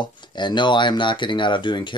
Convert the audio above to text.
And no, I am not getting out of doing